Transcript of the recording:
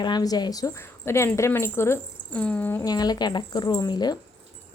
കയറാൻ വിചാരിച്ചു. ഒരു 2.5 മണിക്കൂർ ഞങ്ങൾ കിടക്കും റൂമിൽ.